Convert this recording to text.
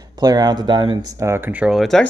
Play around with the Diamond controller. It's actually